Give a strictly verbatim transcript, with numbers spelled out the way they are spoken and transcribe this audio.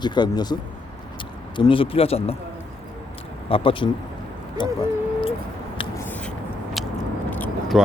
줄까, 음료수? 음료수 필요하지 않나? 아빠 준 아빠. 좋아.